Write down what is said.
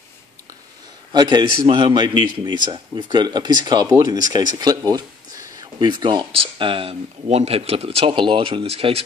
Okay, this is my homemade Newtonmeter. We've got a piece of cardboard, in this case a clipboard. We've got one paperclip at the top, a large one in this case,